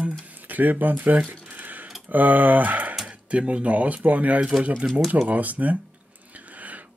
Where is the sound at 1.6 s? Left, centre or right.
Right.